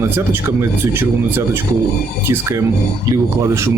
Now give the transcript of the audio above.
Цяточка, ми цю червону цяточку тіскаємо ліву клавішу.